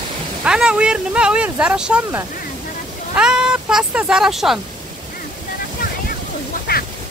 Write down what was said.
Ana u yer nima? U yer Zarafshonmi? A, pastda Zarafshon.